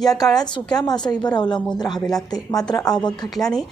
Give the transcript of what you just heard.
या काळात सुक्या मासळीवर अवलंबून राहावे लागते. मात्र आवक घटल्याने.